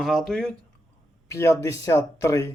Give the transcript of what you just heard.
Нагадую, 53.